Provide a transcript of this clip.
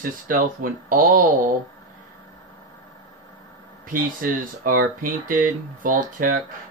Stealth when all pieces are painted. Vaultek.